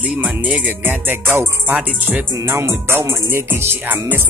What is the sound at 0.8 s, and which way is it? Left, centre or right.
Music, right.